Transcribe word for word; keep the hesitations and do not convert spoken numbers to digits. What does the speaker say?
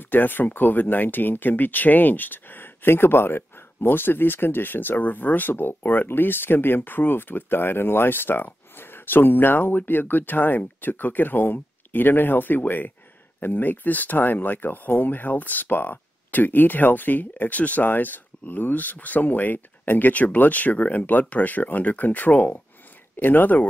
Death from COVID nineteen can be changed. Think about it. Most of these conditions are reversible or at least can be improved with diet and lifestyle. So now would be a good time to cook at home, eat in a healthy way, and make this time like a home health spa to eat healthy, exercise, lose some weight, and get your blood sugar and blood pressure under control. In other words,